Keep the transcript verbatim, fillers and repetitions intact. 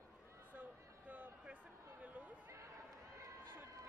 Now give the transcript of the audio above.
So the person who will lose should.